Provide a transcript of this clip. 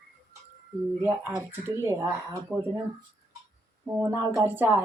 പീടിക അടച്ചിട്ടില്ലേ? അപ്പോത്തിന് മൂന്നാൾക്കാർ ചായ.